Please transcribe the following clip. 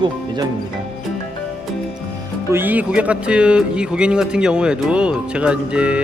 예정입니다. 또 이 고객님 같은 경우에도 제가 이제